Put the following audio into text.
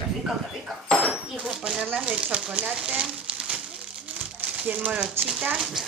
Rico, qué rico. Y voy a ponerlas de chocolate. Bien morochita.